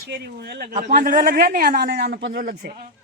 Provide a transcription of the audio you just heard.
આ પાંદડું અલગ છે ને, આનું પાંદડું અલગ છે.